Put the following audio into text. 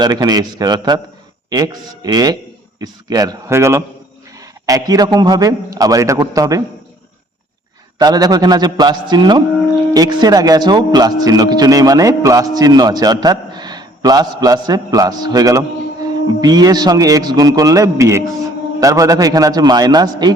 আর এখানে এ স্কোয়ার, অর্থাৎ এক্স এ স্কোয়ার হয়ে গেল। একই রকমভাবে আবার এটা করতে হবে। তাহলে দেখো, এখানে আছে প্লাস চিহ্ন, এক্স এর আগে আছে ও প্লাস চিহ্ন, কিছু নেই মানে প্লাস চিহ্ন আছে, অর্থাৎ প্লাস প্লাসে প্লাস হয়ে গেল। বি এর সঙ্গে এক্স গুণ করলে বি এক্স। তারপরে দেখো, এখানে আছে মাইনাস, এই।